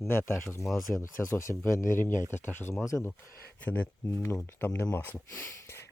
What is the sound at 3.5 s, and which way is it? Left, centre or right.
Speech, left.